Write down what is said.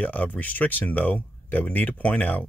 Of restriction, though, that we need to point out.